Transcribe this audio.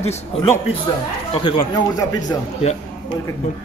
This no. Pizza. Okay, go on. You know what's that pizza? Yeah. Look at me.